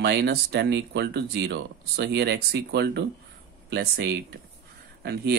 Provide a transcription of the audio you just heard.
Minus 10 equal to 0. So here x equal to plus 8, and here.